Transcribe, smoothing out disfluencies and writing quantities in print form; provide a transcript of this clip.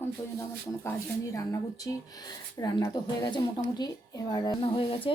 এখন পর্যন্ত আমার কোনো কাজ হয়নি, রান্না করছি। রান্না তো হয়ে গেছে মোটামুটি, এবার রান্না হয়ে গেছে।